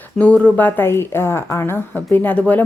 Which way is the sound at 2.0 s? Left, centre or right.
Left.